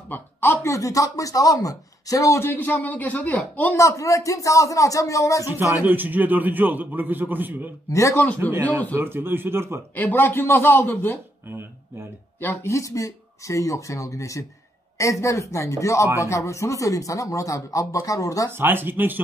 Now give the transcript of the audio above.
Bak at gözlüğü takmış, tamam mı? Şenol Hoca iki şampiyonluk yaşadı ya. Onun hatırına kimse ağzını açamıyor ama ben şunu İki tane de üçüncü ile dördüncü oldu. Bunu kimse konuşmuyor. Niye konuşmuyor biliyor musun? 4 yılda 3 ve 4 var. Burak Yılmaz'ı aldırdı. Evet, yani. Ya hiçbir şey yok Şenol Güneş'in. Ezber üstünden gidiyor. Aboubakar, şunu söyleyeyim sana Murat abi. Aboubakar orada. Saiss gitmek istiyor.